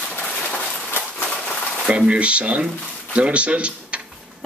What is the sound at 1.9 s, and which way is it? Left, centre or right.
Speech, right.